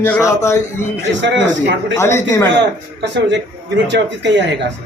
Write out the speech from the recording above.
तुमच्याकडे आता ही आणि सर, स्मार्ट आलीच नाही मॅडम. कसं म्हणजे युनिटच्या बाबतीत काही आहे का असं?